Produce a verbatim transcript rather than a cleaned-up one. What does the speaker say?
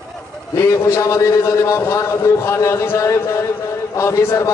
जी खुशामदीद इज्जत इमाम खान मतलूब खान न्याजी साहिब ऑफिसर।